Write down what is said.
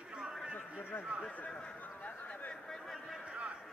Сейчас удержание.